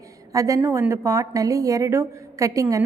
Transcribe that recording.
ಅದನ್ನು ಒಂದು ಪಾಟ್ನಲ್ಲಿ ಎರಡು ಕಟ್ಟಿಂಗನ್ನು.